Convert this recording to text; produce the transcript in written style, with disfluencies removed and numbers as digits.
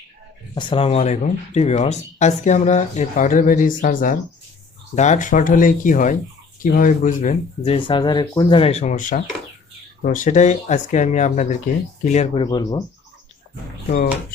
আসসালামু আলাইকুম ভিউয়ার্স, আজকে আমরা এই powder battery charger diode short হলে কি হয়, কিভাবে বুঝবেন যে চার্জারের কোন জায়গায় সমস্যা, তো সেটাই আজকে আমি আপনাদেরকে ক্লিয়ার করে বলবো। তো।